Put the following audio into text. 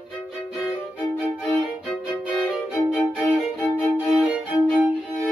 (no speech)